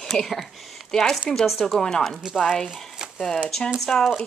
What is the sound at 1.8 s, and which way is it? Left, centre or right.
Speech, centre.